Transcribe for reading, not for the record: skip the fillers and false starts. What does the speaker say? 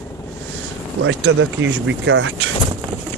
Vagy tedd a kis bikát.